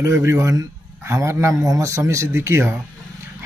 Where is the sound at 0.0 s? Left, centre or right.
Right.